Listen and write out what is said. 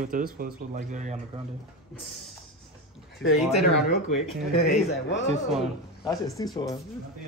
This was like Ariana Grande. Yeah, he turned around real quick. He's like, whoa. Too small. That's just too small.